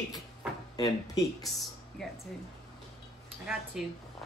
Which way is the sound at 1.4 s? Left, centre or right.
Centre.